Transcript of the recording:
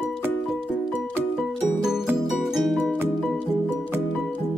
(no speech)